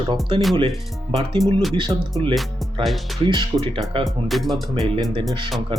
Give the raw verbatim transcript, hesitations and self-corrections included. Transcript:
রপ্তানি হলে বাড়তি মূল্য হিসাব ধরলে প্রায় ত্রিশ কোটি টাকা হুন্ডির মাধ্যমে লেনদেনের শঙ্কা।